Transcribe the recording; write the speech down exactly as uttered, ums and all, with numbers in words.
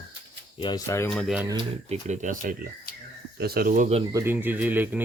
या शाळेमध्ये आणि तिकडे त्या साईडला त्या सर्व गणपतींची जी लेखणी.